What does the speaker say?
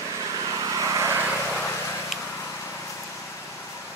(no speech)